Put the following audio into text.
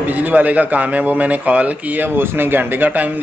बिजली वाले का काम है, वो मैंने कॉल की है, वो उसने घंटे का टाइम।